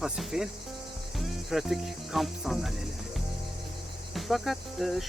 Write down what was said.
Pacific'in pratik kamp sandalyeleri. Fakat